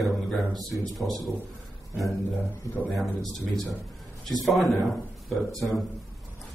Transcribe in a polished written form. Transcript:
Her on the ground as soon as possible, and we got the ambulance to meet her. She's fine now, but.